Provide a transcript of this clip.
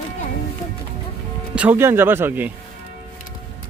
저기 앉아봐, 저기.